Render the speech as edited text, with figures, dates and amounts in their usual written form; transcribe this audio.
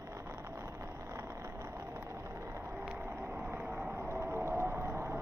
(no speech)